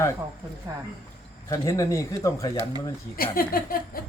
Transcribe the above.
ขอบคุณค่ะ คันเห็นอันนี้คือต้องขยันมันเป็นขี้ข้าน.